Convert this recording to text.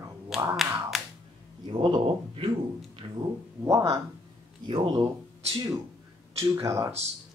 Wow, yellow, blue, blue 1, yellow 2, two colors.